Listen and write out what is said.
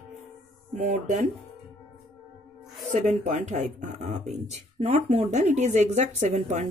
more than 7.5 inch, not more than, it is exact 7.